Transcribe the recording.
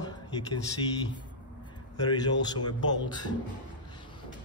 You can see there is also a bolt.